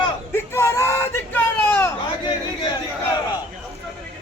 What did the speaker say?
ಧಿಕ್ಕಾರ, ಧಿಕ್ಕಾರ.